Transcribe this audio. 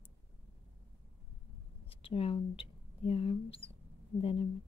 Just around the arms, and then I'm